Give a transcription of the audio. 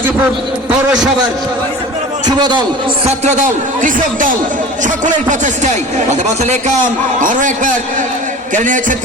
গাজীপুর পৌরসভার যুব দল, ছাত্র দল, কৃষক দল সকলের প্রচেষ্টায় লেকাম আরো একবার কেড়ে নিয়েছেন।